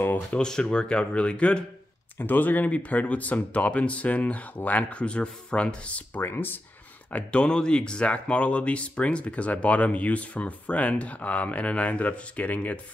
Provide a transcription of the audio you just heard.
So those should work out really good. And those are going to be paired with some Dobinson Land Cruiser front springs. I don't know the exact model of these springs because I bought them used from a friend, and then I ended up just getting it.